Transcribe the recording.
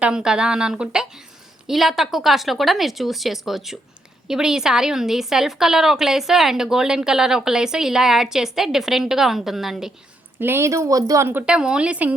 కదా అని అనుకుంటే ఇలా తక్కువ కాస్ట్లో కూడా మీరు చూస్ చేసుకోవచ్చు. ఇప్పుడు ఈ శారీ ఉంది, సెల్ఫ్ కలర్ ఒక Lay's and golden colour ఒక లేస్ ఇలా యాడ్ చేస్తే డిఫరెంట్గా ఉంటుందండి. లేదు వద్దు అనుకుంటే ఓన్లీ సింగిల్.